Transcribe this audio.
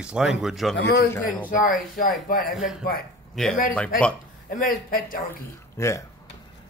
Language on the YouTube channel. Sorry, butt. I meant butt. Yeah, my butt. I met his pet donkey. Yeah.